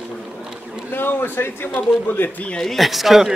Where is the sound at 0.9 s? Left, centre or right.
Left.